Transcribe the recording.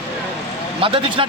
మద్దతు ఇచ్చిన.